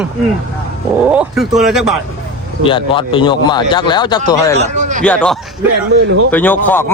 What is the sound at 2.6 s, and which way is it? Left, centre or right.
A man's voice, centre.